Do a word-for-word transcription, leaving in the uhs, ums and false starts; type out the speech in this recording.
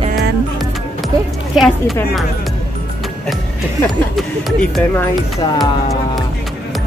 And ¿Qué es IFEMA? IFEMA is a.